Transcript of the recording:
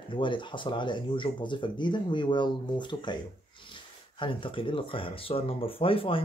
الوالد حصل على a new job، وظيفة جديدة. We will move to Cairo. هننتقل إلى القاهرة. السؤال number 5. I.